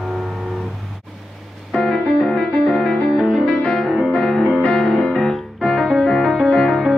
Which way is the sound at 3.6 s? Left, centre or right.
Centre.